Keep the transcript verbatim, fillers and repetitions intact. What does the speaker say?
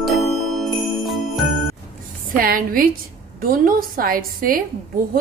Sandwich दोनों side से बहुत।